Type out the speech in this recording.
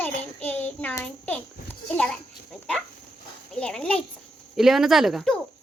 7, 8, 9, 10, 11. 11 लिहायचं. 11च आलं का? टू.